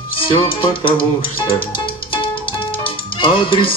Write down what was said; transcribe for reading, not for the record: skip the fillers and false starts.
Все потому, что адрес.